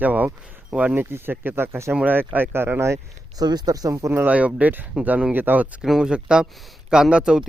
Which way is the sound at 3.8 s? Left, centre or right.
Right.